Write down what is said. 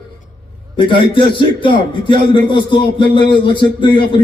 एक ऐतिहासिक काम, इतिहास घडत असतो, आपल्याला लक्षात नाही आपण.